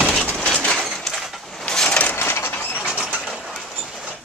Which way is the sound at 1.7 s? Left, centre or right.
Left.